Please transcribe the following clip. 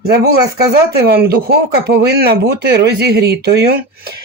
Забула сказати вам, духовка повинна бути розігрітою.